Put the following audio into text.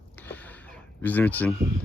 Bizim için.